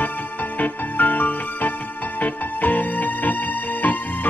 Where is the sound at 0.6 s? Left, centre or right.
Left.